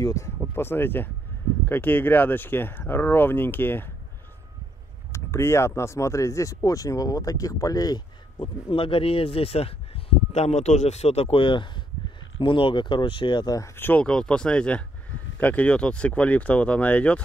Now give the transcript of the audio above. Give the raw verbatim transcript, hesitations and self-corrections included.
Вот посмотрите, какие грядочки ровненькие. Приятно смотреть. Здесь очень вот, вот таких полей. Вот на горе здесь, там тоже все такое много, короче, это. Пчелка, вот посмотрите, как идет вот с эвкалипта, вот она идет.